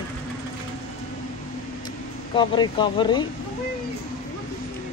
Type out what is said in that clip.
Ковры, ковры.